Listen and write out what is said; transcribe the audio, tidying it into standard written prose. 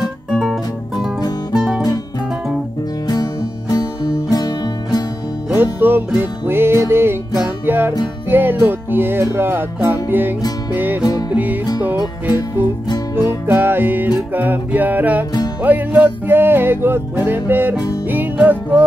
Los hombres pueden cambiar, cielo, tierra también, pero Cristo Jesús nunca Él cambiará. Hoy los ciegos pueden ver y los